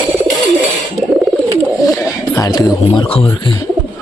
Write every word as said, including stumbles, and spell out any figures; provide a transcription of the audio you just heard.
আর এদিকে হুমার খবর কি?